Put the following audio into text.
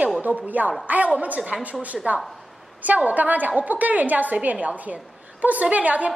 我都不要了。哎呀，我们只谈出世道。像我刚刚讲，我不跟人家随便聊天，不随便聊天。